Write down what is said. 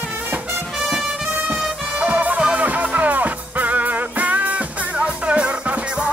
Todo el mundo con nosotros. Medicina alternativa.